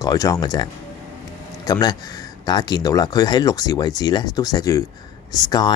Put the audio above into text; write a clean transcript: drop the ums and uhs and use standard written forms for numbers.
改裝嘅啫。咁呢，大家見到啦，佢喺6時位置呢都寫住 Sky。